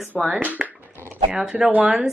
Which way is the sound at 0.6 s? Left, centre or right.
Centre.